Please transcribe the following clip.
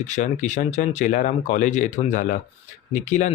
शिक्षण किशनचंद चेलाराम कॉलेज येथून झालं. निकिला.